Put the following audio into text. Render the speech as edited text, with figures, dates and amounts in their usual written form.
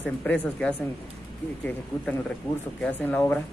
Empresas que hacen, que ejecutan el recurso, que hacen la obra.